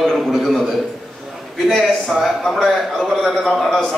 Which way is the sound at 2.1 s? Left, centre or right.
Centre.